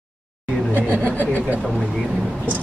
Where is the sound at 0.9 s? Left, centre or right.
Right.